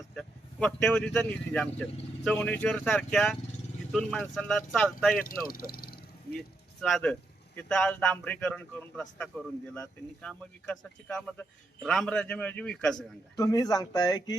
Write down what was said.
कोट्यवधीचा निधी आमच्या चवणेश्वर सारख्या इथून माणसांना चालता येत नव्हतं, मी साधं तिथं आज डांबरीकरण करून रस्ता करून दिला त्यांनी. कामं विकासाची कामं, तर रामराज्य म्हणजे विकास गंगा. तुम्ही सांगताय की.